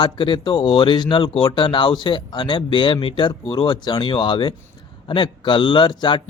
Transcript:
વાત કરીએ તો ઓરિજિનલ કોટન આવશે અને 2 મીટર પૂરો ચણિયો આવે અને કલર ચાર્ટ.